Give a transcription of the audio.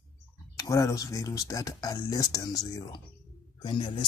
What are those values that are less than 0? When they're less